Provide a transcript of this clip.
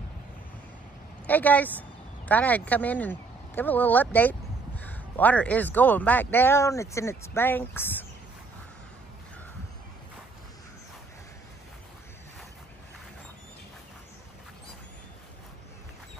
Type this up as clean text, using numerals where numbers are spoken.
Hey guys, thought I'd come in and give a little update. Water is going back down. It's in its banks.